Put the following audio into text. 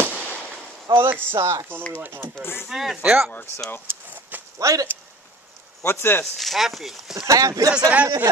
Oh, that sucks. Which one are we lighting on first? Yeah. Fireworks, so. Light it. What's this? Happy. Happy. Happy.